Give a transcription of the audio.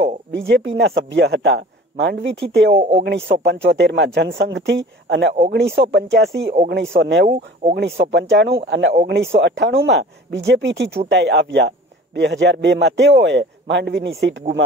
બીજેપીના સભ્ય હતા. માંડવીથી તેઓ 1975માં જનસંઘથી અને 1985, 1990, 1995 અને 1998માં બીજેપીથી ચૂંટાઈ આવ્યા. 2002માં તેઓએ માંડવીની સીટ ગુમાવી.